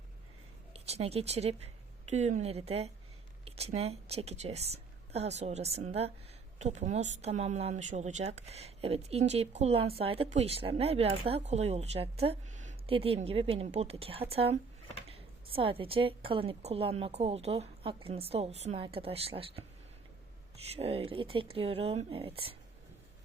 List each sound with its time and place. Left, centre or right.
0.7 s speech: right
20.7 s speech: right